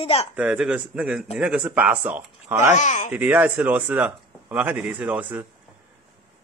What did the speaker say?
的。对，这个是那个你那个是把手。好，来，弟弟爱吃螺丝了，我们来看弟弟吃螺丝。